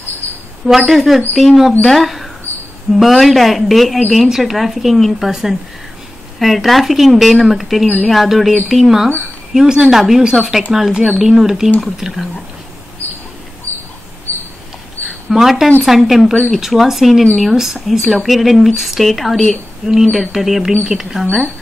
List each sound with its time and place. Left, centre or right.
0.7 s speech: centre
13.7 s a sound: right
14.3 s mouse: left
15.2 s speech: centre